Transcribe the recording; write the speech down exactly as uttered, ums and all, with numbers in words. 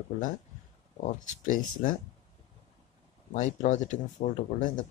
Work ஸ்பேஸில் my ப்ராஜெக்ட்டுங்கிற ஃபோல்டருக்குள்ளே இந்த.